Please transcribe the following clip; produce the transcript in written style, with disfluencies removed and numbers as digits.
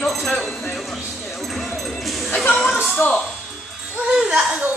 Not total fail, but still. I don't want to stop. Woohoo, that little.